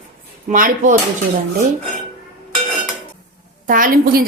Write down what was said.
మాడిపోవద్దు చూడండి. తాలింపు గింజ.